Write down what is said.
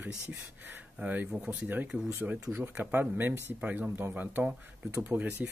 Progressif. Ils vont considérer que vous serez toujours capable, même si par exemple dans 20 ans, le taux progressif